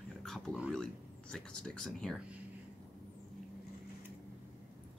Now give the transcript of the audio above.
Got a couple of really thick sticks in here.